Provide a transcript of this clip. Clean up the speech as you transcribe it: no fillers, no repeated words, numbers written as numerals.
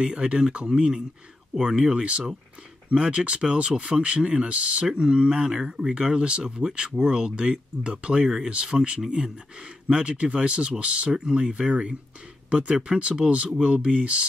Identical meaning, or nearly so. Magic spells will function in a certain manner regardless of which world the player is functioning in. Magic devices will certainly vary, but their principles will be